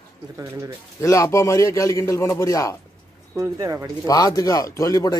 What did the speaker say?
இல்லை அப்பா மாதிரியே கேலி கிண்டல் பண்ண போறியா? ஸ்கூலுக்கு தான் நான் படிக்கிறேன். பார்த்துக்கோ, சொல்லி போட்ட.